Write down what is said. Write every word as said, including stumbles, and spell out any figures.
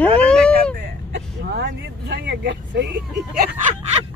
कहते हैं। हाँ जी, सही है, सही।